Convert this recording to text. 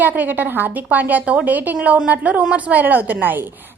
Cricketer Hardik పాండ్యాతో dating లో ఉన్నట్లు rumours viral అవుతున్నాయి.